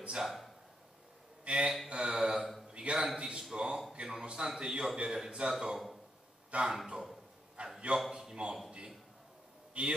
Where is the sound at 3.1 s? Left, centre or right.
Right.